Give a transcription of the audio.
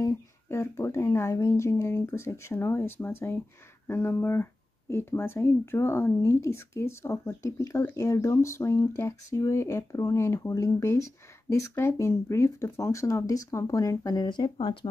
Airport and highway इन्जिनियरिङको section हो। यसमा चाहिँ नम्बर 8मा चाहिँ draw a neat sketch of a typical airdrome showing taxiway, apron and holding bays. Describe in brief the function of this component भनेर चाहिँ 5।